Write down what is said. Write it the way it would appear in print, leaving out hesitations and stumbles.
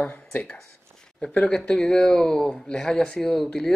secas. Espero que este video les haya sido de utilidad.